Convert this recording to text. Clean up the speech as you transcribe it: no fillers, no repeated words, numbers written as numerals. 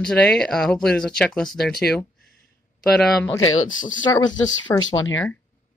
Today, hopefully there's a checklist there too. But okay, let's start with this first one here.